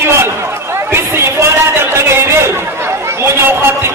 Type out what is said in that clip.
Yoon piste yi foo daa dem da ngay réer, mu ñëw xotti.